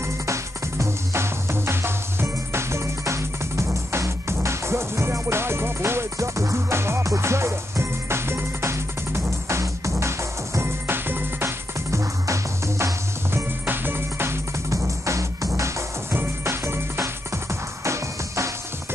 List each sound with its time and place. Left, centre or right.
0.0 s music: right
13.7 s music: right
14.7 s music: right
16.1 s music: right